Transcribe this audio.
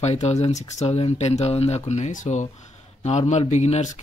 5,000, 6,000, 10,000 దాకా ఉన్నాయి. So normal బిగినర్స్కి.